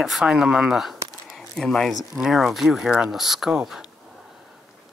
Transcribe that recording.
Can't find them in my narrow view here on the scope.